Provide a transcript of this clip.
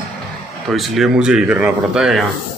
तो इसलिए मुझे ही करना पड़ता है यहाँ।